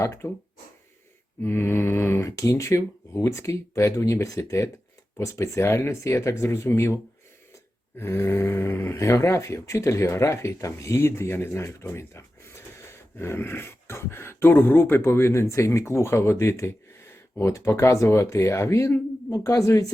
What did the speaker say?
Факту кінчив Луцький педуніверситет по спеціальності, я так зрозумів, географія, вчитель географії, там гід, я не знаю, хто він там. Тургрупи повинен цей Міклуха водити, от, показувати. А він, оказується,